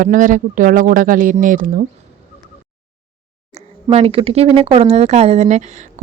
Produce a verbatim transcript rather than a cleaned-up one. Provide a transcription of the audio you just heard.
വരെ കുട്ടികളുടെ കൂടെ കളി തന്നെയായിരുന്നു. മണിക്കുട്ടിക്ക് പിന്നെ കൊടുന്നത് കാര്യം തന്നെ.